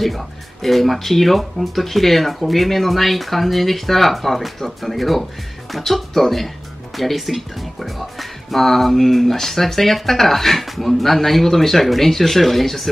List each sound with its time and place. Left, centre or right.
0.0 s speech: centre